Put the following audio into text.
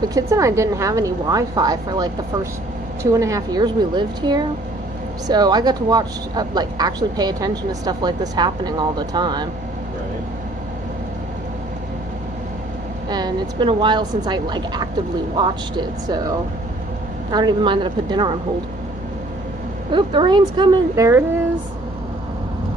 The kids and I didn't have any Wi-Fi for like the first 2.5 years we lived here. So I got to watch, like, actually pay attention to stuff like this happening all the time. Right. And it's been a while since I, like, actively watched it, so I don't even mind that I put dinner on hold. Oop, the rain's coming. There it is.